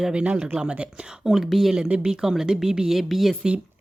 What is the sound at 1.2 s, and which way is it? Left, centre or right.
Speech, centre.